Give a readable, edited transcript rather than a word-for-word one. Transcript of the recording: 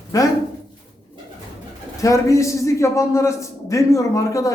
Ben terbiyesizlik yapanlara demiyorum arkadaşlar.